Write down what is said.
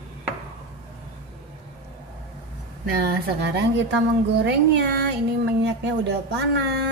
Nah, sekarang kita menggorengnya. Ini minyaknya udah panas.